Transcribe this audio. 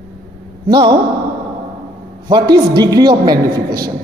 Now, what is degree of magnification?